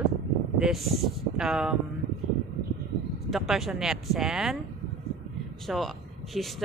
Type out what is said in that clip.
This Dr. Sun Yat-sen. So, he's